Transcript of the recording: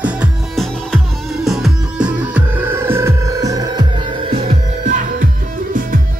(no speech)